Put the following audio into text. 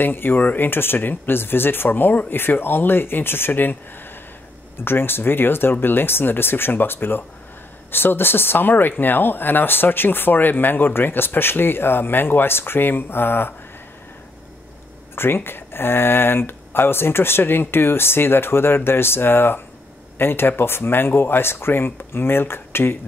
You're interested in, please visit for more. If you're only interested in drinks videos, there will be links in the description box below. So this is summer right now, and I was searching for a mango drink, especially a mango ice cream drink, and I was interested in to see that whether there's any type of mango ice cream milk tea.